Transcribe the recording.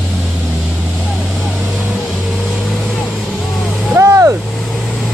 Terus.